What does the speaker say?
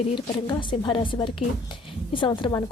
Career పరంగా సింహరాశి వారికి ఈ సంవత్సరం.